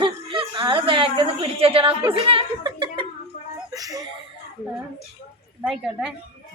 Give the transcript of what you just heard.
ആള് ബാക്കിൽ നിന്ന് പിടിച്ചു വെച്ചാണ് അപ്പൂസിനെ. ഇതായിക്കോട്ടെ.